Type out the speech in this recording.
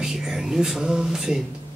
Wat je er nu van vindt.